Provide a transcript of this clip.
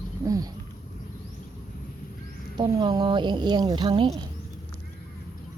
ต้นงองอเอียงเอียงอยู่ทางนี้